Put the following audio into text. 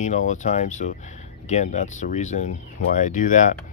All the time. So again, that's the reason why I do that.